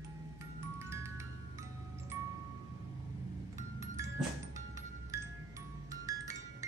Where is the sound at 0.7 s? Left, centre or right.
Centre.